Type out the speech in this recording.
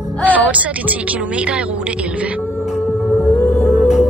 Fortsæt i 10 km i rute 11.